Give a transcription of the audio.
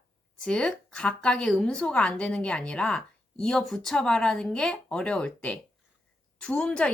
즉 각각의 음소가 안 되는 게 아니라 이어 붙여 말하는 게 어려울 때, 두 음절.